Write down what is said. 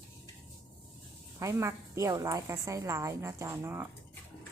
ไผมักเปรี้ยวหลายก็ใส่หลายเนาะจ้าเนาะ